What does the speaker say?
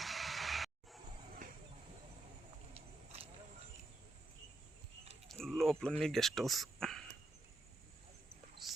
లోపలన్నీ guest house.